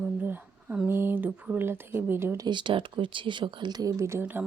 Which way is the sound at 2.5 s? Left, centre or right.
Right.